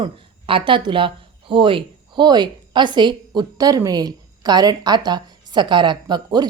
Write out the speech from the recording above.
आता तुला होय होय असे उत्तर मिळेल, कारण आता सकारात्मक ऊर्जा.